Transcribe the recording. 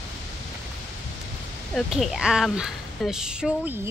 Okay, I'll show you.